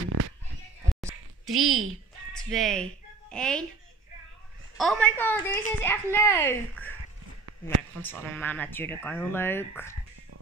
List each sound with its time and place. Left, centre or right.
0.0 s bleat: right
0.8 s a sound: centre
2.3 s a woman's voice: centre
4.7 s a woman's voice: centre
8.0 s a woman's voice: centre